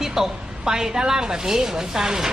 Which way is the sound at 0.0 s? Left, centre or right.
Centre.